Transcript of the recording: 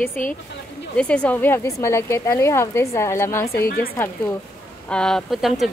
You see, this is all we have, this malagkit and we have this alamang. So you just have to put them together.